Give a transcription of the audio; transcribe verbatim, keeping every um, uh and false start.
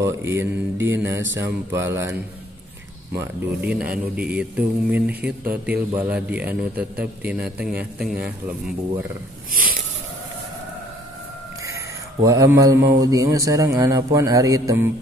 In dina sampalan makdudin anu diitung min khitatil baladi anu tetep tina tengah-tengah lembur. Wa amal maudhi'u sareng anapun ari.